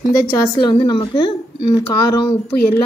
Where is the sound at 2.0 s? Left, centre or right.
Left.